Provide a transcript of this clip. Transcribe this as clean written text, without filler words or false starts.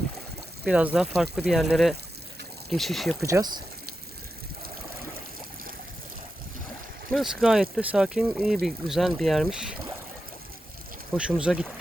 Biraz daha farklı bir yerlere geçiş yapacağız. Burası gayet de sakin, iyi bir güzel bir yermiş. Hoşumuza gitti.